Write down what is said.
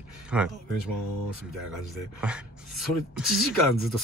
はい。お願いしますみたいな感じで、それ1時間ずっと。